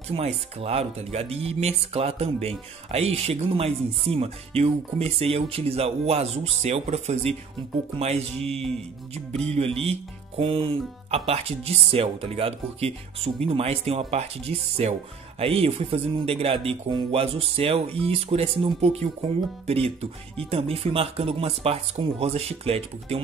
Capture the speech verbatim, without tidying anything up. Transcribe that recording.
Mais claro, tá ligado? E mesclar também. Aí, chegando mais em cima, eu comecei a utilizar o azul céu para fazer um pouco mais de, de brilho ali com a parte de céu, tá ligado? Porque subindo mais tem uma parte de céu. Aí eu fui fazendo um degradê com o azul céu e escurecendo um pouquinho com o preto. E também fui marcando algumas partes com o rosa chiclete, porque tem uma